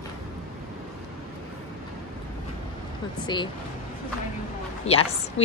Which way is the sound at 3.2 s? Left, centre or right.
Centre.